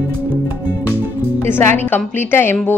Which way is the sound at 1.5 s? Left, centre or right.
Left.